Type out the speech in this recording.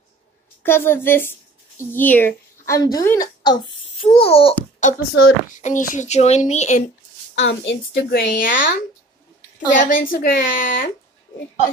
Because of this year, I'm doing a full episode, and you should join me in Instagram. Because I have Instagram.